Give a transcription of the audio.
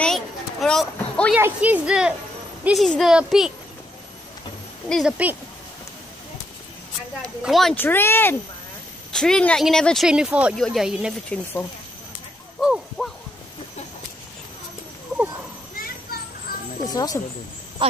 Well, oh yeah, this is the peak. This is the peak. Come on, train! Train like you never trained before. You never trained before. Oh, wow. Oh, this is awesome.